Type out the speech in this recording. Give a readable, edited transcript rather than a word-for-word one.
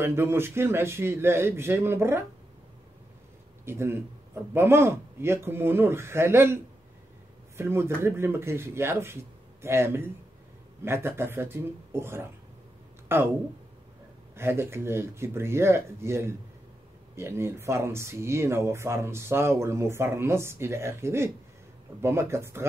عنده مشكل مع شي لاعب جاي من برا. إذا ربما يكمن الخلل في المدرب اللي ما كيعرفش يتعامل مع ثقافات أخرى، او هذاك الكبرياء ديال يعني الفرنسيين وفرنسا والمفرنس إلى اخره، ربما كتطغى.